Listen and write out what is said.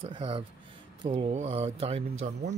that have the little diamonds on one